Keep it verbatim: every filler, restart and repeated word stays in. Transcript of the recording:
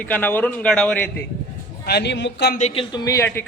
ठिकाणावरून गडावर येते आणि मुक्काम देखील तुम्ही या ठिकाणी.